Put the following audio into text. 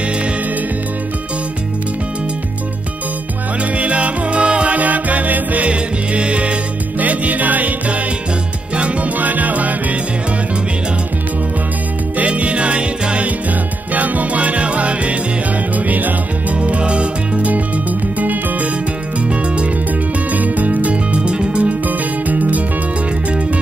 Walubila mubowa nakalesenie, etina ita ita, yangu mwana wa bene walubila mubowa. Etina ita ita, yangu mwana wa bene alubila mubowa.